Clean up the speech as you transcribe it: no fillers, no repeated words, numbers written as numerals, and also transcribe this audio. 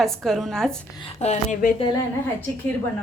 खास करून आज नैवेद्याला आहे ना ह्याची खीर बनव.